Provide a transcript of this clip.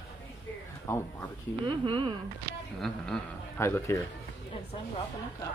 Oh, barbecue. Mm-hmm. Mm-hmm. Hey, look here. And some drop in a cup.